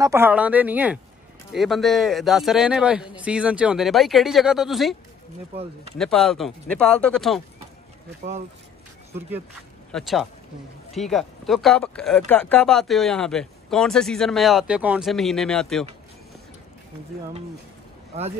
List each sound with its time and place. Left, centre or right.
0.0 s speech: centre
5.9 s speech: centre
9.8 s speech: centre
18.1 s speech: right